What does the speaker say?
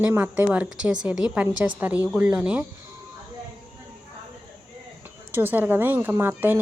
మా అత్తయ్య వర్క్ చేసేది, పని చేస్తారు ఈ గుళ్ళోనే. చూసారు కదా, ఇంకా మా అత్తయ్యని.